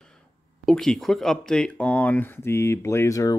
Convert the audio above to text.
Okay, quick update on the Blazer.